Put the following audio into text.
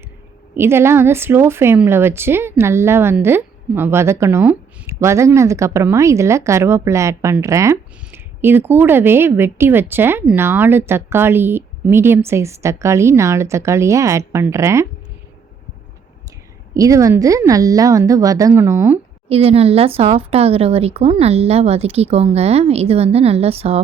இதெல்லாம் வந்து ஸ்லோ ஃப்ளேமில் வச்சு நல்லா வந்து வதக்கணும். வதங்கினதுக்கப்புறமா இதில் கருவேப்பிலை ஆட் பண்ணுறேன். இது கூடவே வெட்டி வச்ச 4 தக்காளி, மீடியம் சைஸ் தக்காளி 4 தக்காளியை ஆட் பண்ணுறேன். இது வந்து நல்லா வந்து வதங்கணும். இது நல்லா சாஃப்ட் ஆகுற வரைக்கும் நல்லா வதக்கிக்கோங்க. இது வந்து நல்லா சாஃப்ட்.